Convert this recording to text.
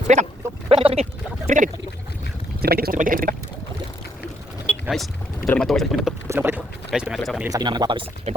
Guys, ito naman to, guys. Ito guys. Guys, ito naman to, guys. Sa ating naman nagpapalis.